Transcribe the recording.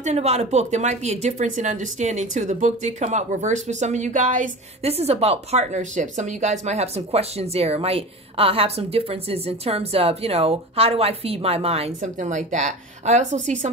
Something about a book. There might be a difference in understanding too. The book did come out reversed for some of you guys. This is about partnership. Some of you guys might have some questions there. Might have some differences in terms of, you know, how do I feed my mind? Something like that. I also see something.